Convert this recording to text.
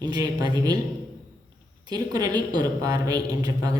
இன்றைய பதிவில் திருக்குறளில் ஒரு பார்வை என்ற பகுதி.